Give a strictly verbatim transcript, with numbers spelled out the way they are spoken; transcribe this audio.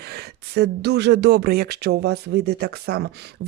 Це дуже добре, якщо у вас вийде так само.